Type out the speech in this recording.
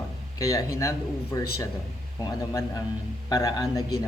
Kaya hinand over siya doon kung ano man ang paraan na ginawa.